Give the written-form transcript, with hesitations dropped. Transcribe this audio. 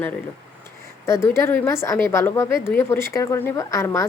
রইল। তা দুইটা রুই মাছ আমি ভালোভাবে ধুয়ে পরিষ্কার করে নেব। আর মাছ।